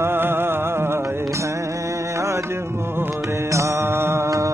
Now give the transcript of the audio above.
हैं आज मोरे।